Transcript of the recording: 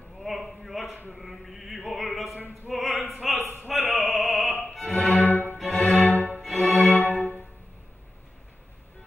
A piacer mio la sentenza sarà.